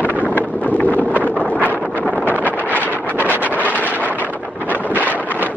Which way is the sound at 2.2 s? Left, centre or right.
Left.